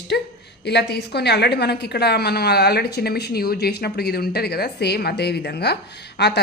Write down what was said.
ఇలా తీసుకొని ఆల్రెడీ మనకి ఇక్కడ మనం ఆల్రెడీ చిన్న మిషన్ యూజ్ చేసినప్పుడు ఇది ఉంటుంది కదా, సేమ్ అదే విధంగా ఆ.